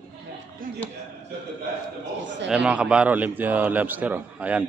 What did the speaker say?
Thank you. Ayan mga kabaro, lobster oh. Ayan.